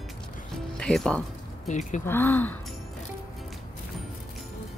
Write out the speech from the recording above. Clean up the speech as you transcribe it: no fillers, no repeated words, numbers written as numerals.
대박. 이렇게 해서.